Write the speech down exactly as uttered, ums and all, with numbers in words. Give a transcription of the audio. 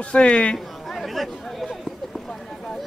See.